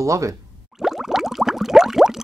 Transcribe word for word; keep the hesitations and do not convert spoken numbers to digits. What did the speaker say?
Love it.